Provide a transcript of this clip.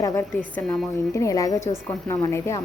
ప్రవర్తిస్తున్నాము, ఇంటిని ఎలాగ చూసుకుంటున్నాం అనేది.